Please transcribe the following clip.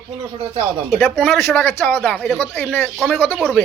1500 টাকা চাওয়া দাম। এটা 1500 টাকা চাওয়া দাম। এটা কত এমনি কমে কত পড়বে?